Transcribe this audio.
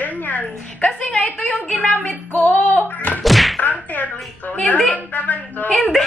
Ganyan. Kasi nga ito yung ginamit ko. Prank yan, Rico. Hindi. Nararamdaman ko. Hindi.